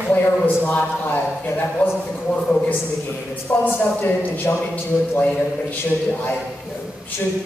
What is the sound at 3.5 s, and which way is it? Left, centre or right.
Speech, left.